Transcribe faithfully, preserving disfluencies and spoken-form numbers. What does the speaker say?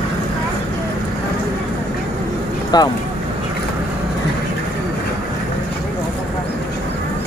Там.